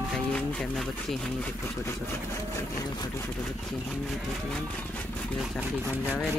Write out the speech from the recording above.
ये उनके अंदर बच्चे हैं, ये देखो छोटे छोटे, छोटे छोटे बच्चे हैं। ये पेटीएम ये चाली कौन जावे।